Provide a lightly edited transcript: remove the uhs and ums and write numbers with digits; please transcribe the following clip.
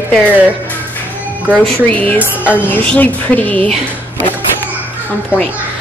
Their groceries are usually pretty on point.